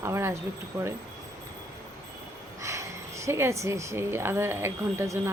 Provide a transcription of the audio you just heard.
আবার আসবে একটু পরে। সে গেছে সেই আধা এক ঘন্টার জন্য।